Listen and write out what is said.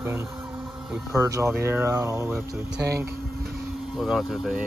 We purged all the air out all the way up to the tank. We're going through the